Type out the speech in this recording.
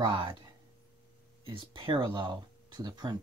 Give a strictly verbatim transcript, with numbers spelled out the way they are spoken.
Rod is parallel to the print.